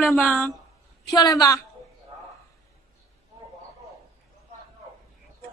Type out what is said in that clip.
亮吧，漂亮吧。